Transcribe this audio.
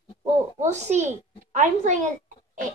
Well, we'll see. I'm playing as